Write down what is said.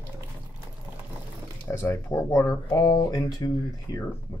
As I pour water all into here, which